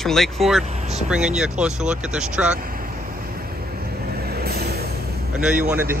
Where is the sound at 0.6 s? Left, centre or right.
Right.